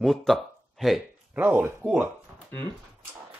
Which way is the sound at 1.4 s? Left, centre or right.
Right.